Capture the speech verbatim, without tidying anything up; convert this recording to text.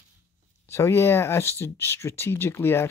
So yeah, I st- strategically